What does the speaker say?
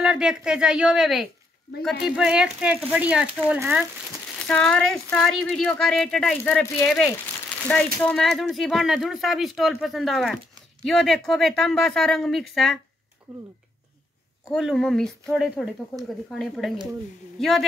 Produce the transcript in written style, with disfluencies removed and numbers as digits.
Colour देखते जाइयो बेबे, कति एक से एक बढ़िया स्टोल है सारे। सारी वीडियो का रेट 250 रुपये बे, 250 में जुणसी बाहण नै जुणसा भी स्टोल पसंद आवे। यो देखो बे, तांबा सा रंग मिक्स है। खोलूं मम्मी, थोड़े थोड़े तो खोल के दिखाने पड़ेंगे। यो।